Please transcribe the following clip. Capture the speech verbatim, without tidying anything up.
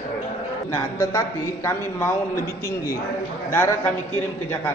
Nah, tetapi kami mau lebih tinggi. Darah kami kirim ke Jakarta.